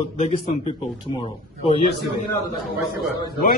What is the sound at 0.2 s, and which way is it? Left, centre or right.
Speech, centre.